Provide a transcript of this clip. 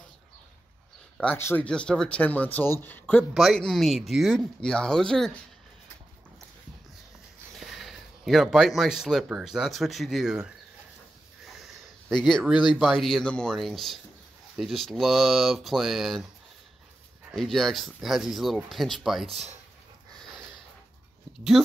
Actually, just over 10 months old. Quit biting me, dude. You hoser. You're gonna bite my slippers. That's what you do. They get really bitey in the mornings. They just love playing. Ajax has these little pinch bites. Do.